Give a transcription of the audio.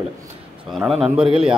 So அதனால் நண்பர்கள்.